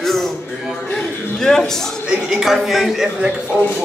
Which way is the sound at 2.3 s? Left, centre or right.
Centre.